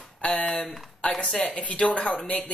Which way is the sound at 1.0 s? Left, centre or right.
Left.